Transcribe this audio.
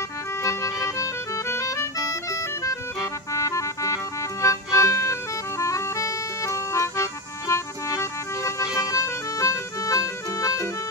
(no speech)